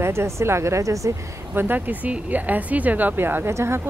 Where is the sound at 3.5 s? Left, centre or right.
Right.